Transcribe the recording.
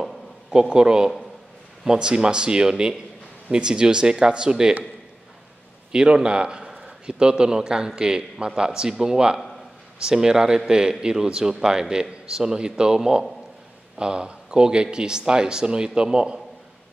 心を持ちますように、日常生活でいろんな人との関係、また自分は責められている状態で、その人も攻撃したい、その人も。